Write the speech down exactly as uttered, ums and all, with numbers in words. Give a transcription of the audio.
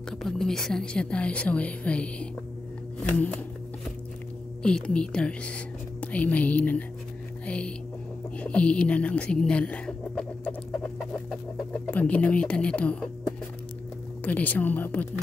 Kapag dumistansya tayo sa wifi ng eight meters ay mahina na, ay hihina na ang signal. Pag ginamitan ito, pwede siyang umabot.